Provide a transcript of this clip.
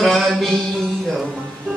I need 'em.